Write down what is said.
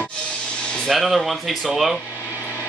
Is that another one take solo?